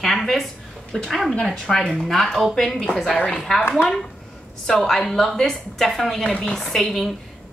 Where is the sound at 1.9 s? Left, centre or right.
Centre.